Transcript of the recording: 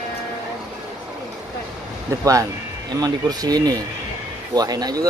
Depan. Emang di kursi ini. Wah, enak juga.